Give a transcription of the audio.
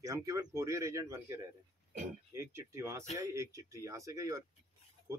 कि हम केवल कोरियर एजेंट बन के रह रहे हैं। एक चिट्ठी वहां से आई, एक चिट्ठी यहाँ से गई और।